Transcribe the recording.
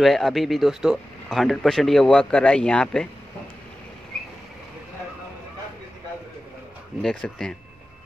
जो है अभी भी दोस्तों 100% ये वर्क कर रहा है, यहाँ पे देख सकते हैं।